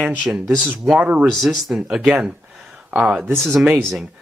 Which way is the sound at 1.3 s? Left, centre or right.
Centre.